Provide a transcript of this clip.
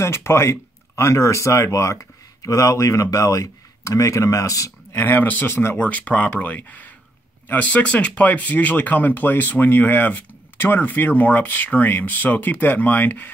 Inch pipe under a sidewalk without leaving a belly and making a mess and having a system that works properly. 6-inch pipes usually come in place when you have 200 feet or more upstream, so keep that in mind.